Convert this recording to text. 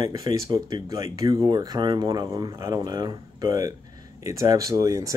To Facebook through like Google or Chrome, one of them. I don't know, but it's absolutely insane.